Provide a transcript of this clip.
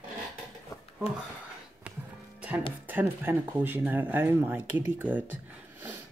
Oh, Ten of Pentacles, you know. Oh my giddy good.